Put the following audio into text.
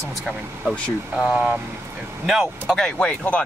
Someone's coming. Oh, shoot. No. Okay, wait, hold on.